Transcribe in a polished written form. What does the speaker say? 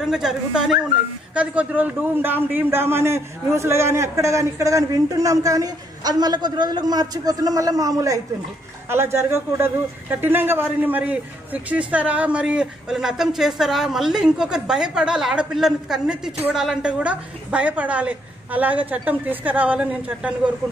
జరుగుతూనే ఉన్నాయి. కానీ కొద్ది రోజులు డూమ్ డామ్ డీమ్ డామ్ అనే న్యూస్లో కానీ అక్కడ కానీ ఇక్కడ కానీ వింటున్నాం, కానీ అది మళ్ళీ కొద్ది రోజులకు మర్చిపోతున్నాం, మళ్ళీ మామూలు అవుతుంది. అలా జరగకూడదు. కఠినంగా వారిని మరి శిక్షిస్తారా, మరి వాళ్ళు నతం చేస్తారా? మళ్ళీ ఇంకొకరు భయపడాలి, ఆడపిల్లని కన్నెత్తి చూడాలంటే కూడా భయపడాలి. అలాగే చట్టం తీసుకురావాలని నేను చట్టాన్ని కోరుకుంటున్నాను.